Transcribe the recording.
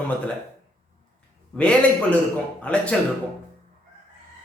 குடும்பத்தில் வேலைப்பளு இருக்கும், அலைச்சல் இருக்கும்.